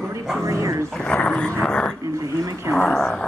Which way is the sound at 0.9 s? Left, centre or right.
Centre.